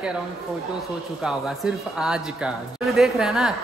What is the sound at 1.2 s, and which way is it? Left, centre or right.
Speech, centre.